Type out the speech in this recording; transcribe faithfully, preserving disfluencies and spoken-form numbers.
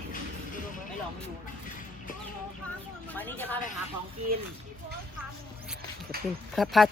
ไม่ลองไม่รู้นะ วันนี้จะพาไปหาของกิน จะเป็นพระ